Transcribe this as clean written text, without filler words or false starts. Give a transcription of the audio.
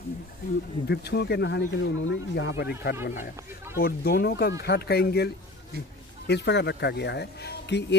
भिक्षुओं के नहाने के लिए उन्होंने यहाँ पर एक घाट बनाया। और दोनों का घाट का एंगल इस प्रकार रखा गया है कि।